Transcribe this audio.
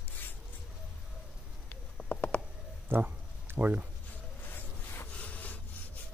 Tá? Olha.